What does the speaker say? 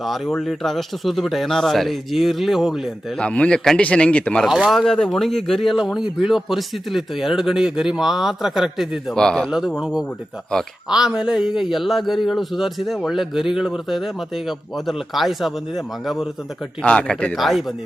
6-7 litre ಆಗಷ್ಟು ಸುರಿದು ಬಿಟ್ಟೆ, ಏನಾರ ಆಗಲಿ ಜೀರ್ಲಿ ಹೋಗ್ಲಿ ಅಂತ ಹೇಳಿ. ಮುಂದೆ ಕಂಡೀಷನ್ ಹೆಂಗಿತ್ತು ಮರದ? ಅವಾಗ ಅದೇ ಒಣಗಿ ಗರಿ ಎಲ್ಲ ಒಣಗಿ ಬೀಳುವ ಪರಿಸ್ಥಿತಿಲಿತ್ತು. ಎರಡು ಗಣಿ ಗರಿ ಮಾತ್ರ ಕರೆಕ್ಟ್ ಇದ್ದಿದ್ದು, ಮತ್ತೆ ಎಲ್ಲದೂ ಒಣಗೋಗ್ಬಿಟ್ಟಿತ್ತು. ಆಮೇಲೆ ಈಗ ಎಲ್ಲಾ ಗರಿಗಳು ಸುಧಾರಿಸಿದೆ, ಒಳ್ಳೆ ಗರಿಗಳು ಬರ್ತಾ ಇದೆ. ಮತ್ತೆ ಈಗ ಅದ್ರಲ್ಲಿ ಕಾಯಿ ಸಹ ಬಂದಿದೆ. ಮಂಗ ಬರುತ್ತೆ ಅಂತ ಕಟ್ಟಿ ಕಾಯಿ ಬಂದಿದೆ.